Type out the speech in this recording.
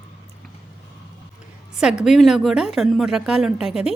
సగ్గుబియ్యంలో కూడా 2-3 రకాలు ఉంటాయి కదా.